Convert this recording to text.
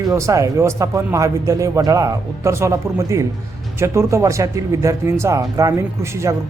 व्यवसाय व्यवस्थापन महाविद्यालय वडाळा, उत्तर सोलापूरमधील चतुर्थ वर्षातील विद्यार्थिनींचा ग्रामीण कृषी जागरूकता.